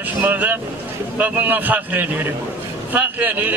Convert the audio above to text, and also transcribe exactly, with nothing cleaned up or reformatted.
Yarışmada və bundan fəxr edirik. Fəxr edirik.